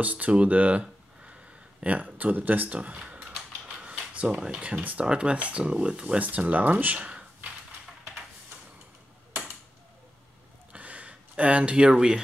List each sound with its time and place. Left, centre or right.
0.0 s speech: right
6.2 s speech: right
10.7 s a sound: right